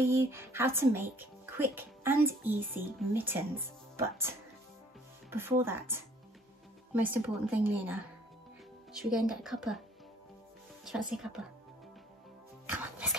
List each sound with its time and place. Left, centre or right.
0.0 s a woman's voice: centre
10.9 s a woman's voice: centre
12.7 s speech: centre